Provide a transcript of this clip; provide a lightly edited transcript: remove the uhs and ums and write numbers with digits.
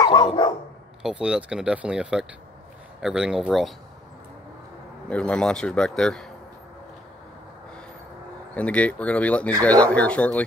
So hopefully that's going to definitely affect everything overall. There's my monsters back there in the gate. We're going to be letting these guys out here shortly.